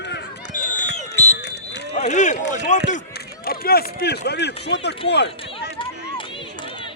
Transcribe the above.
Аги, что ты опять спишь, Давид? Что такое?